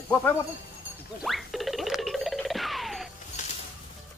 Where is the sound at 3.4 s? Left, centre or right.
Left.